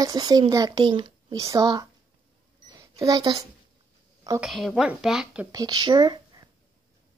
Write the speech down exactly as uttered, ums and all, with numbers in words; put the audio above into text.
That's the same exact thing we saw. So that just okay. Went back to picture.